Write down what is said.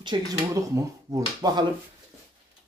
Çekici vurduk mu? Vurduk. Bakalım.